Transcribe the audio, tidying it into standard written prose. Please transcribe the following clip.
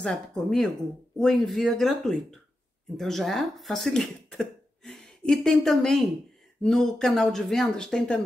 WhatsApp comigo, o envio é gratuito. Então já facilita. E tem também, no canal de vendas, tem também.